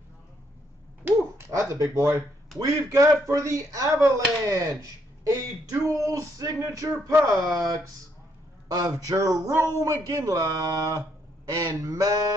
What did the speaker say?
Woo, that's a big boy. We've got for the Avalanche a dual signature pucks of Jarome Iginla and Matt